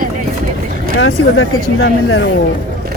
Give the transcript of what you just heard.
Kasi goda ke chinda mendaro.